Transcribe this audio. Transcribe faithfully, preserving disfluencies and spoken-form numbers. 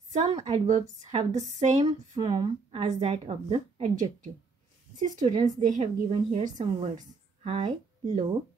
Some adverbs have the same form as that of the adjective. See students, they have given here some words: high, low.